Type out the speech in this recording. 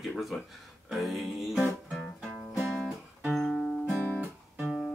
Get rhythmic. A.